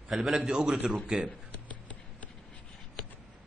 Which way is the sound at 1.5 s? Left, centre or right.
Left.